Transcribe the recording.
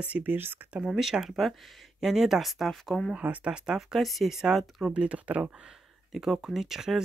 Новосибирск, тамоми шаҳрба, яъне доставкамо ҳаст. Доставка 300 рубли, духтаро. Нигоҳ кунед, чӣ хел.